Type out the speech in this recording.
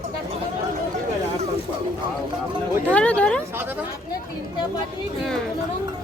ধরো ধরো।